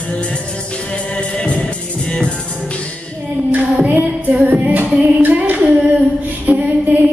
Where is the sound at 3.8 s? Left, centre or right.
Right.